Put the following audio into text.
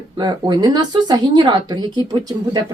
Ой, не насос, а генератор, який потім буде.